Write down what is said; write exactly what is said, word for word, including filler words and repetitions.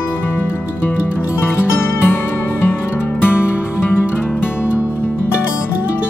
(no speech)